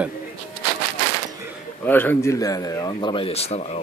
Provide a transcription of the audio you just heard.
واش غندير لها انايا؟ غنضرب عليه السطر.